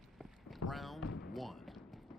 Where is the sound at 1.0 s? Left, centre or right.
Left.